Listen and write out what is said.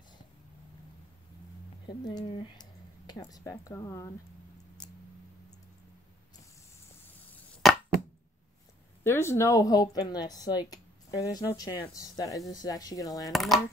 In there, caps back on. There's no hope in this, like, or there's no chance that this is actually going to land on there.